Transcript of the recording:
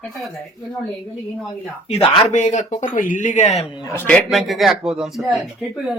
ಕಟ್ಟಾಗದೆ ಇವೆಲ್ಲ ನೋಡಿ, ಇವೆಲ್ಲ ಏನೂ ಆಗಿಲ್ಲ. ಇದು RBI ಹಾಕ್ಬೇಕು ಅಥವಾ ಇಲ್ಲಿಗೆ ಸ್ಟೇಟ್ ಬ್ಯಾಂಕ್ಗೆ ಹಾಕ್ಬೋದು ಅನ್ಸುತ್ತೆ. ಸ್ಟೇಟ್.